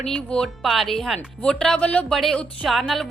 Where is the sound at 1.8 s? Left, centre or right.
Left.